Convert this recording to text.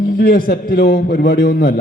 വലിയ സെറ്റിലോ പരിപാടിയോ ഒന്നുമല്ല.